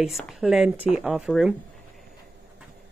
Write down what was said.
Plenty of room.